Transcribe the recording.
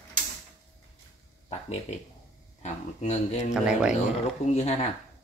Tắt bếp đi. Không, mình ngưng cái lửa nó rút xuống dưới hết ha.